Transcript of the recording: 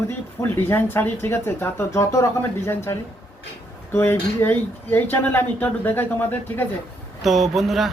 ফুল design sari, ঠিক আছে, যত যত রকমের ডিজাইন শাড়ি। তো এই চ্যানেলে আমি একটু একটু দেখাই তোমাদের, ঠিক আছে। তো বন্ধুরা।